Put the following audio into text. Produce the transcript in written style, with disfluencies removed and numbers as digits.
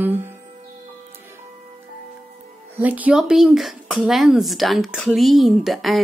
Like you're being cleansed and cleaned.